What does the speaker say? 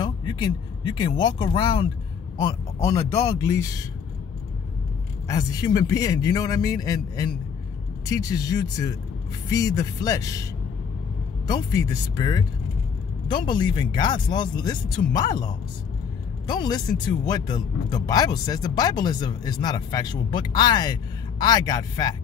You can walk around on a dog leash as a human being, you know what I mean? And teaches you to feed the flesh. Don't feed the spirit. Don't believe in God's laws. Listen to my laws. Don't listen to what the Bible says. The Bible is not a factual book. I got facts.